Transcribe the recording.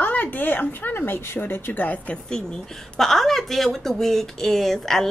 All I did, I'm trying to make sure that you guys can see me, but all I did with the wig is I